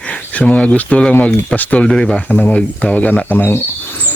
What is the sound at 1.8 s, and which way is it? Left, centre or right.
Speech, centre.